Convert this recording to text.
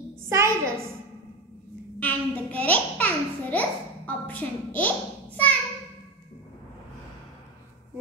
Cyrus. And the correct answer is option A, Sun.